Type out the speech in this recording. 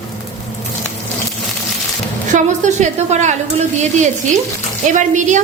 সমস্ত সেদ্ধ করা আলুগুলো দিয়ে দিয়েছি। এবার মিডিয়াম